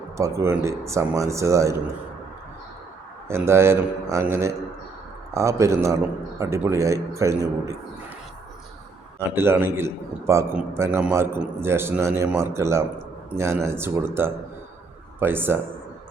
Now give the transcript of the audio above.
ഉപ്പാക്ക് വേണ്ടി സമ്മാനിച്ചതായിരുന്നു. എന്തായാലും അങ്ങനെ ആ പെരുന്നാളും അടിപൊളിയായി കഴിഞ്ഞുകൂടി. നാട്ടിലാണെങ്കിൽ ഉപ്പാക്കും പെങ്ങന്മാർക്കും ജ്യേഷ്ഠനനിയന്മാർക്കെല്ലാം ഞാൻ അയച്ചു കൊടുത്ത പൈസ.